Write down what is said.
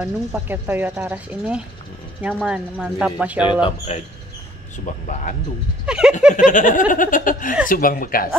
Bandung pakai Toyota Rush ini nyaman, mantap, Masya Allah. Subang Bandung. Subang Bekasi.